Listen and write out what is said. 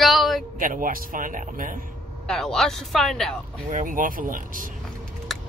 Going? Gotta watch to find out, man. Gotta watch to find out. Where I'm going for lunch.